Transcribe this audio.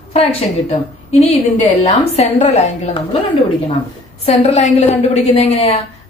Fraction കിട്ടും. ഇനി ഇതിന്റെ എല്ലാം സെൻട്രൽ ആംഗിൾ നമ്മൾ കണ്ടുപിടിക്കണം. സെൻട്രൽ ആംഗിൾ കണ്ടുപിടിക്കുന്നത് എങ്ങനെയാ?